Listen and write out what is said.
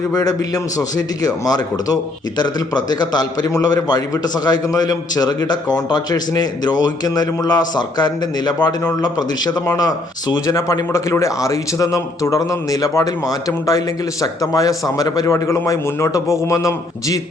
രൂപയുടെ ബില്ലും സൊസൈറ്റിക്ക് മാറിക്കൊടുത്തു. ഇത്തരത്തിൽ പ്രത്യേക താൽപ്പര്യമുള്ളവരെ വഴിവിട്ട് സഹായിക്കുന്നതിലും ചെറുകിട കോൺട്രാക്ടേഴ്സിനെ ദ്രോഹിക്കുന്നതിലുമുള്ള സർക്കാരിന്റെ നിലപാടിനോടുള്ള പ്രതിഷേധമാണ് സൂചന പണിമുടക്കിലൂടെ അറിയിച്ചതെന്നും തുടർന്നും നിലപാടിൽ മാറ്റമുണ്ടായില്ലെങ്കിൽ ശക്തമായ സമരപരിപാടികളുമായി മുന്നോട്ട് പോകുമെന്നും ജി.